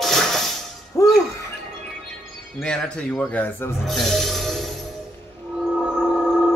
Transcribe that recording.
Whew. Man, I tell you what, guys, that was intense.